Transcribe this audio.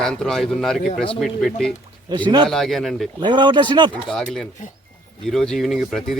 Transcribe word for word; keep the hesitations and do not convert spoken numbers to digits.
సాయంత్రం ఐదున్నరకి press meet పెట్టి ఇన్నాళ్ళు ఆగానండి, లైవ్ రావట్లేదు శ్రీనాథ్. ఇంకా ఆగలేను. ఈ రోజు ఈవినింగ్ ప్రతిదీ.